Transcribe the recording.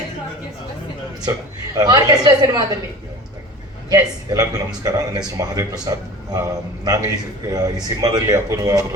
So orchestra ಸಿನಿಮಾದಲ್ಲಿ, S. ಎಲ್ಲರಿಗೂ ನಮಸ್ಕಾರ. ನನ್ನ ಹೆಸರು ಮಹಾದೇವ್ ಪ್ರಸಾದ್. ನಾನು ಈ ಸಿನಿಮಾದಲ್ಲಿ ಅಪೂರ್ವ ಅವರ.